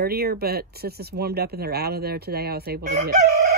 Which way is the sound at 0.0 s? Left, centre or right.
Right.